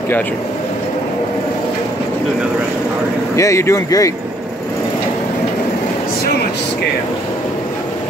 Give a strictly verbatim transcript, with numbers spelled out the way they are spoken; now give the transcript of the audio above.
Gotcha. Do another round of power. Yeah, you're doing great. So much scale.